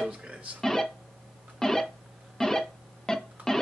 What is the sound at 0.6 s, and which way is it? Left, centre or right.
Speech, centre.